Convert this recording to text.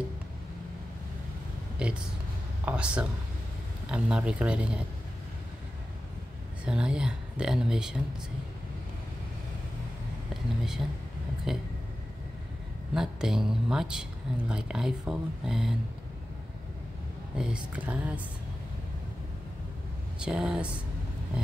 It's awesome. I'm not regretting it. So now, yeah, the animation, see the animation, okay, nothing much, and like iPhone, and this glass, just.